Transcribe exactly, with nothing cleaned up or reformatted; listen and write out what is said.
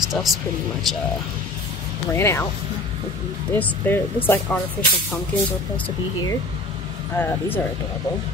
Stuff's pretty much uh, ran out. This there looks like artificial pumpkins are supposed to be here. Uh, these are adorable.